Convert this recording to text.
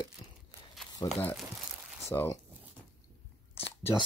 For that. So just.